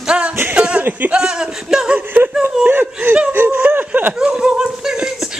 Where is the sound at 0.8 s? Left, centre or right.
Right.